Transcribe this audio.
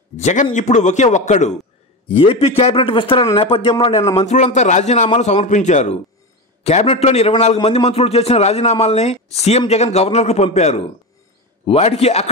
జగన్ ఇప్పుడు ఒకే ఒక్కడు. AP cabinet విస్తరణ నేపథ్యంలో నిన్న మంత్రులంతా రాజీనామాలు సమర్పించారు. కేబినెట్లోని 24 మంది మంత్రులు చేసిన రాజీనామాల్ని సీఎం జగన్ గవర్నర్కు పంపారు. వాటికి అక్కడ